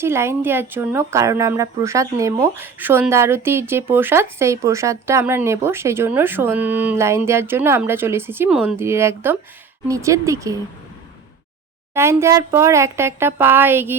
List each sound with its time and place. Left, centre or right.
0.0 s speech: centre
11.9 s speech: centre